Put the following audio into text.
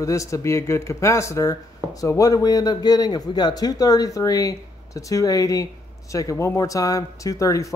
For this to be a good capacitor. So what did we end up getting? If we got 233 to 280, check it one more time, 235.